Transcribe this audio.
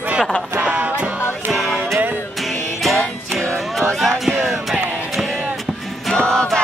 Khi đến trường cô giáo như mẹ hiền.